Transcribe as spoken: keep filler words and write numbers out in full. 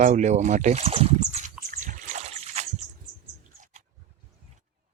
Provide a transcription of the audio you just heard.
લાભ લેવા માટે.